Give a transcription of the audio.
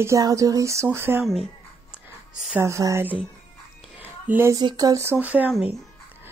Les garderies sont fermées. Ça va aller. Les écoles sont fermées.